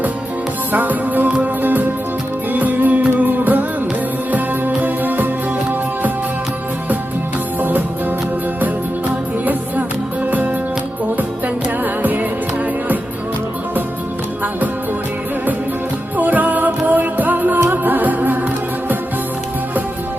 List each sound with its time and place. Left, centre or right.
0.7 s music: right
2.5 s music: right
9.4 s music: right
11.8 s music: right
16.1 s music: right